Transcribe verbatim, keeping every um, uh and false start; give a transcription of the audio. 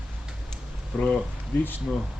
Про вічну.